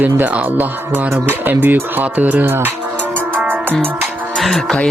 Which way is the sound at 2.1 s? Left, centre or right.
Right.